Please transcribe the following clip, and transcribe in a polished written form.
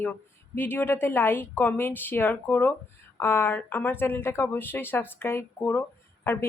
ভিডিওটাতে like, comment, share করো, আর আমার চ্যানেলটাকে অবশ্যই সাবস্ক্রাইব করো। আর।